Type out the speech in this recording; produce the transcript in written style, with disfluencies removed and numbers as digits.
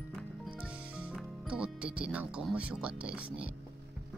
通っててなんか面白かったですね。